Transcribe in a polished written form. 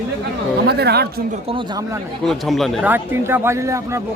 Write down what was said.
আমাদের হাট সুন্দর, কোনো ঝামেলা নাই। কোনো ঝামেলা নেই। রাত 3টা বাজলে আপনার।